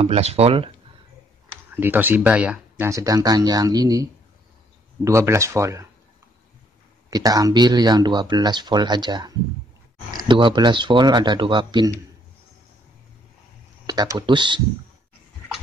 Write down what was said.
15 volt di Toshiba ya. Dan sedangkan yang ini 12 volt. Kita ambil yang 12 volt aja. 12 volt ada 2 pin. Kita putus.